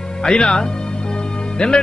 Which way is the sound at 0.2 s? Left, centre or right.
Left.